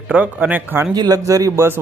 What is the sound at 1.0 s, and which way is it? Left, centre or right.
Speech, right.